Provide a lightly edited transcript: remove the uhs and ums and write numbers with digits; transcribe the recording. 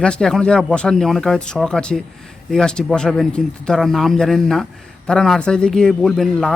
গাছটি এখনও যারা বসাননি, অনেক হয়তো শখ আছে এই গাছটি বসাবেন, কিন্তু তারা নাম জানেন না, তারা নার্সারিতে গিয়ে বলবেন।